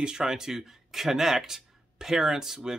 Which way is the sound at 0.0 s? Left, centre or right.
Centre.